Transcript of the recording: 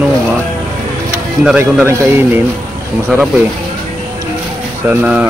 Kinuha. Tinaray ko na rin kainin. Masarap eh. Sana.